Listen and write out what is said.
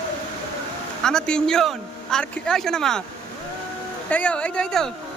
আমরা তিনজন। আর এই শোনা মা, এই তো, এই তো, এই তো।